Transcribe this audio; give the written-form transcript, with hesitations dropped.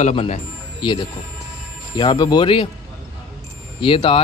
वाला बना है। ये देखो यहाँ पे बोल रही है ये तार।